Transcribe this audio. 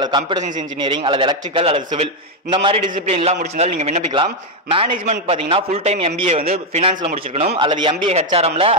Computer science engineering அல்லது electrical அல்லது civil இந்த மாதிரி டிசிப்ளின்லாம் முடிச்சிருந்தாலும் நீங்க விண்ணப்பிக்கலாம். மேனேஜ்மெண்ட் பார்த்தீங்கன்னா full time MBA வந்து ஃபினான்ஸ்ல முடிச்சிருக்கணும் அல்லது எம்பிஏ ஹெச்ஆர்எம்ல.